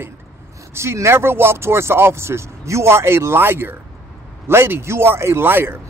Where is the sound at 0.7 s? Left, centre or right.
Right.